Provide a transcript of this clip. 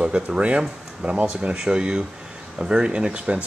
I've got the RAM, but I'm also going to show you a very inexpensive